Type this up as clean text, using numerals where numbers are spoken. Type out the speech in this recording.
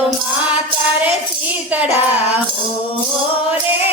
માતા રે શીતળા હો રે.